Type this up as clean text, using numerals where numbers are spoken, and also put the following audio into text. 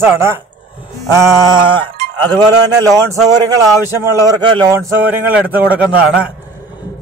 ആണ്. അതുപോലെ തന്നെ ലോൺ സൗകര്യങ്ങൾ ആവശ്യമുള്ളവർക്ക് ലോൺ സൗകര്യങ്ങൾ എടുത്തു കൊടുക്കുന്നതാണ്.